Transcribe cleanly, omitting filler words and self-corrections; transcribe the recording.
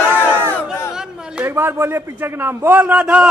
एक बार बोलिए पिक्चर के नाम, बोल राधा।